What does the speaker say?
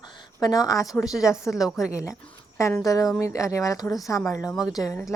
पण आज थोडंसं जास्त लवकर गेल्या. त्यानंतर मी रेवाला थोडंसं सांभाळलं, मग जयवनीला.